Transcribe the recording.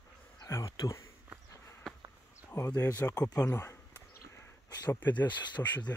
Evo tu. Ovde je zakopano 150-160.